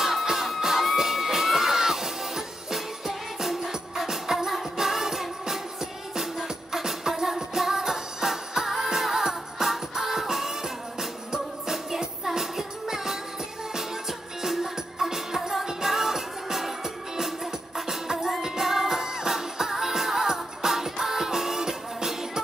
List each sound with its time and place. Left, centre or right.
0.0 s music: centre